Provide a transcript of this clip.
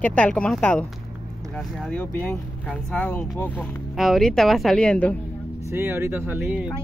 ¿Qué tal? ¿Cómo has estado? Gracias a Dios, bien, cansado un poco. Ahorita va saliendo. Sí, ahorita salí.